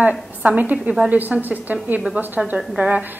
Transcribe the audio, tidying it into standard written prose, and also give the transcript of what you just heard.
ছামেটিভ evaluation system, এই ব্যৱস্থাৰ দ্বাৰা।